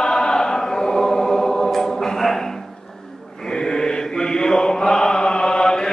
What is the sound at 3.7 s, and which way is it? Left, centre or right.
Mantra, centre.